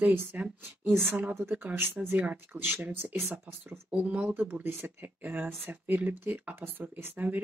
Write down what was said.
isə insan adıdır. Qarşısına Z artikel işlənibsə S apostrof olmalıdır. Burada isə səhv verilibdir. Apostrof S-dən verilib.